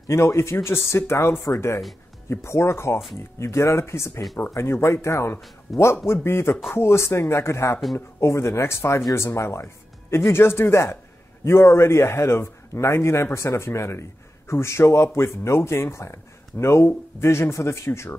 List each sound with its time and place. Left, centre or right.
0.1 s speech: left